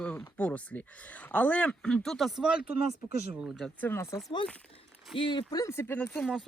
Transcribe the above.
порослі. Але тут асфальт у нас, покажи, Володя, це в нас асфальт. І, в принципі, на цьому асфальті.